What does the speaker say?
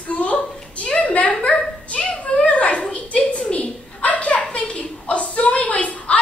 School? Do you remember? Do you realize what you did to me? I kept thinking of so many ways.